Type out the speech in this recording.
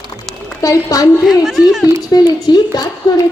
তাই পান খেয়েছি, পিচ ফেলেছি, দাঁত করে।